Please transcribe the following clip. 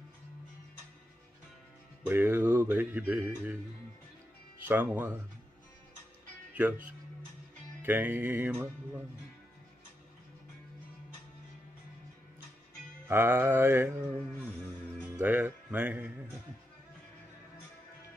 Well, baby, someone just came along. I am that man.